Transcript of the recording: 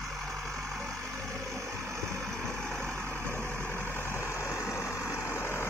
(no speech)